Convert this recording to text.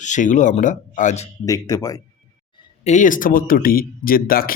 সেগুলো আমরা আজ দেখতে পাই। এই স্থাপত্যটি যে।